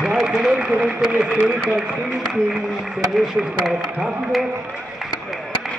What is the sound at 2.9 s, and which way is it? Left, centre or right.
Speech, centre.